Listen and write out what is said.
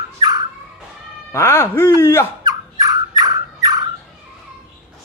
มาเฮีย